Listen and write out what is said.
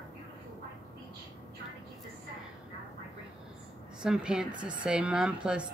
Some pants that say Mom plus.